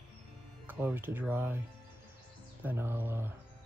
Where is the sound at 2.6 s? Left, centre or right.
Centre.